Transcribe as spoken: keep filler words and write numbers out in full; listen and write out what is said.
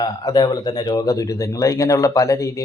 അതേപോലെ തന്നെ രോഗദുരിതങ്ങൾ, ഇങ്ങനെയുള്ള പല രീതിയിൽ.